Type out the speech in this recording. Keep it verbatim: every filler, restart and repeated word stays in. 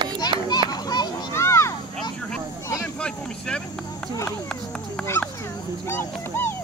That was your hand. Put in play for me, seven. Two of each. Two large tees and two large sweats.